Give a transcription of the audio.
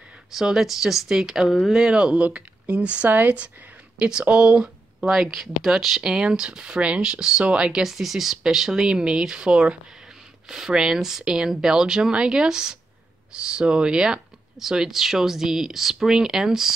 So let's just take a little look inside. It's all like Dutch and French, so I guess this is specially made for France and Belgium, I guess. So yeah, so it shows the spring and